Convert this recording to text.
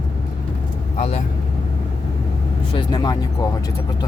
Але щось нема нікого. Чи це просто